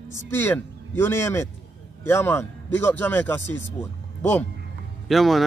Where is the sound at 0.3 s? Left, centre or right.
Centre.